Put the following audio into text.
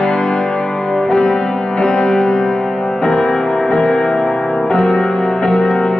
(no speech)